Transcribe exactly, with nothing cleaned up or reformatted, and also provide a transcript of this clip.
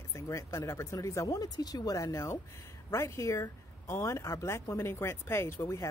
And grant funded opportunities. I want to teach you what I know right here on our Black Women in Grants page, where we have